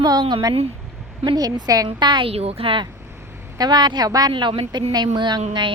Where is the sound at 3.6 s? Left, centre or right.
Right.